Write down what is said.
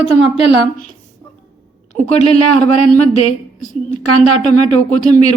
प्रथम आपल्याला उकडलेल्या हरभऱ्यांमध्ये कांदा, टोमॅटो, कोथिंबीर.